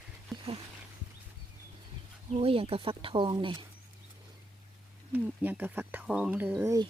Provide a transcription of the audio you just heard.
ค่ะ โอ้ยยังกับฟักทองเนี่ย ยังกับฟักทองเลย